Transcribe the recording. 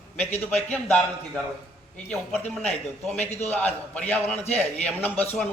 મેં કીધું, ભાઈ, કેમ દાર નથી ગાળો? એ કે ઉપરથી બનાવી દઉં. તો મેં કીધું, આ પર્યાવરણ છે એ એમનેમ બસવાનું.